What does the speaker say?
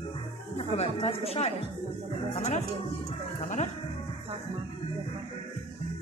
Na, guck mal, weiß Bescheid. Kann man das? Kann man das? Frag mal. Ja, frag mal.